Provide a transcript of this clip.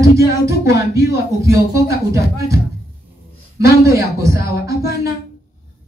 Hatukuambiwa ukiokoka utapata mambo yako sawa. Hapana.